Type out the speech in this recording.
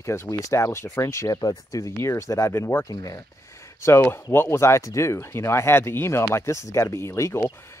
Because we established a friendship through the years that I'd been working there. So what was I to do? You know, I had the email. I'm like, this has got to be illegal.